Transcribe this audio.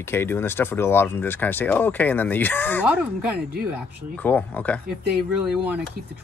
Doing this stuff, or do a lot of them just kind of say, oh, okay, and then they... A lot of them kind of do, actually. Cool, okay. If they really want to keep the